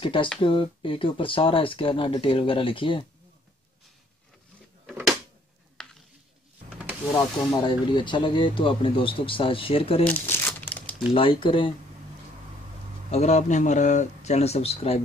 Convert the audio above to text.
इसके टेस्ट के ऊपर सारा इसके ना डिटेल वगैरह लिखी है। अगर आपको हमारा ये वीडियो अच्छा लगे तो अपने दोस्तों के साथ शेयर करें, लाइक करें। अगर आपने हमारा चैनल सब्सक्राइब।